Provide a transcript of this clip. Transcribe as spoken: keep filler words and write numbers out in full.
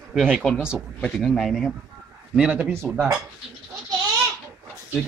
เพื่อให้ก้นเขาสุกไปถึงข้างในนะครับ นี่เราจะพิสูจน์ได้